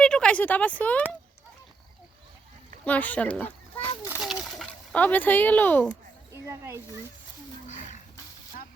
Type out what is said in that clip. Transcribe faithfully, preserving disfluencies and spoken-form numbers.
টুকাইছো তাবাসুম, মাশাআল্লাহ। পা ব্যথা হয়ে গেল। এই জায়গায়।